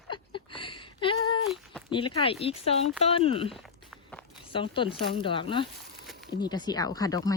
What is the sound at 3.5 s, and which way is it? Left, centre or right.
Walk, centre.